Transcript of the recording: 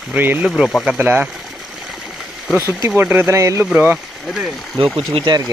Bro எள்ளு bro பக்கத்தில் bro சுற்றி போட்டுருக்கிறதுலாம் எள்ளு ப்ரோ. இதோ குச்சி குச்சா இருக்கு.